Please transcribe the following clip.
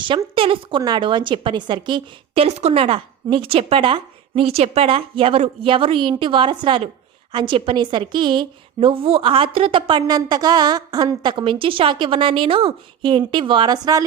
విషయం తెలుసుకున్నాడు అని చెప్పనేసరికి, తెలుసుకున్నాడా? నీకు చెప్పాడా? నీకు చెప్పాడా? ఎవరు ఎవరు ఈ ఇంటి వారసురాలు అని చెప్పనేసరికి, నువ్వు ఆతృత పడినంతగా అంతకు మించి షాక్ ఇవ్వనా నేను? ఈ ఇంటి వారసురాలు.